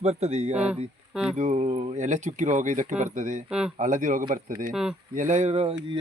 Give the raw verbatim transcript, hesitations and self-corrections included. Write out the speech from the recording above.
ಬರ್ತದೆ ಈಗ ಅದು. ಇದು ಎಲೆ ಚುಕ್ಕಿ ರೋಗ ಇದಕ್ಕೆ ಬರ್ತದೆ, ಹಳದಿ ರೋಗ ಬರ್ತದೆ. ಎಲೆ ರೋ- ಈ.